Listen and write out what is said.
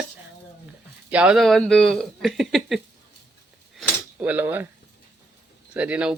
ಯಾವುದೋ ಒಂದು ಒಲವ. ಸರಿ, ನಾವು.